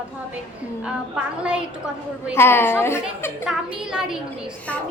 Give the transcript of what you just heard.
কথা হবে, বাংলায় একটু কথা বলবো। সব মানে তামিল আর ইংলিশ, তামিল।